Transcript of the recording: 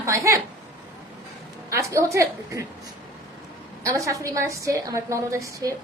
হয়। হ্যাঁ, আজকে হচ্ছে আমার শাশুড়ি মা আসছে, আমার ননদ আসছে।